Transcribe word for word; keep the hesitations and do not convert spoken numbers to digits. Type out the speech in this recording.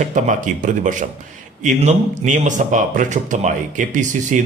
ശക്തമാക്കി പ്രതിപക്ഷം. ഇന്നും നിയമസഭ പ്രക്ഷുബ്ധമായി. K P C C.